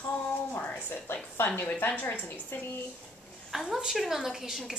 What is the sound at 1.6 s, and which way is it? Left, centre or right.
Speech, left.